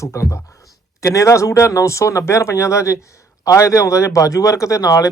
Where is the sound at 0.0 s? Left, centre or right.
Left.